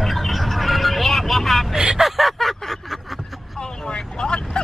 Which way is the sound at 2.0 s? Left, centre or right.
Centre.